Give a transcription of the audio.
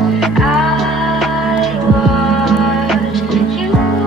I watch you.